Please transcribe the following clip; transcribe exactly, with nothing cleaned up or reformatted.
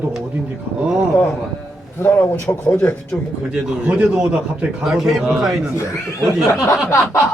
어딘지 가. 어. 부산하고 저 거제 그쪽에. 거제도. 거제도 오다 갑자기 나 가거도. 케이블카 있는데 어디야?